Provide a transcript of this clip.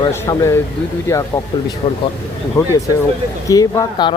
সামনে দুইটা ককটেল বিস্ফোরণ ঘটিয়েছে এবং কে বা কারা।